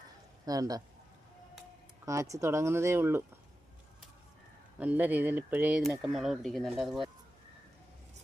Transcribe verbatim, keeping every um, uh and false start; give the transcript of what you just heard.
വേണ്ട, കാച്ച് തുടങ്ങുന്നതേ ഉള്ളൂ. നല്ല രീതിയിൽ ഇപ്പോഴേ ഇതിനൊക്കെ മുളക് പിടിക്കുന്നുണ്ട്. അതുപോലെ.